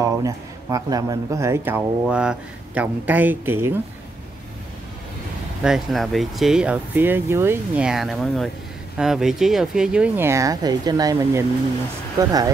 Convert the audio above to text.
Nè, hoặc là mình có thể chậu trồng cây kiểng. Đây là vị trí ở phía dưới nhà nè mọi người. Vị trí ở phía dưới nhà thì trên đây mình nhìn có thể.